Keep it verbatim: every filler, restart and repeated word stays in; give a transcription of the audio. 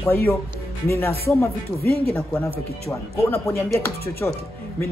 Kwa hiyo ninasoma vitu vingi na kuwa navyo kichwani. Kwa hiyo unaponiambia kitu chochote, mimi.